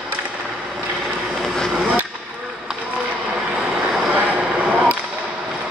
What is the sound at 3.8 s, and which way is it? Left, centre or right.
Vehicle, centre.